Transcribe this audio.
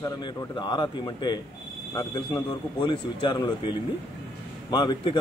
అనేటువంటిది ఆరా తీయమంటే నాకు తెలిసినంత వరకు పోలీసు విచారణలో తేలింది. మా వ్యక్తిగత.